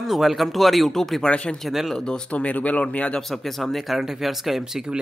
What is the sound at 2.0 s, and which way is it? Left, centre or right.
Speech, left.